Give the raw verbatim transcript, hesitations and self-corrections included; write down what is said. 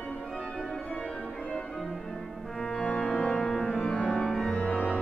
(no speech)